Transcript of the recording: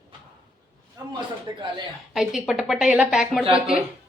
ಐತಿ, ಪಟ ಪಟ ಎಲ್ಲ ಪ್ಯಾಕ್ ಮಾಡ್ಕೋತೀವಿ.